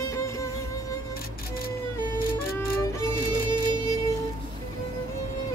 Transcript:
(no speech)